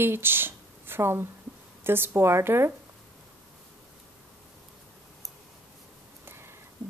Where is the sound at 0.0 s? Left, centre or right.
Right.